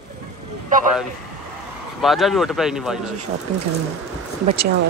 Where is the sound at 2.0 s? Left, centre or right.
Centre.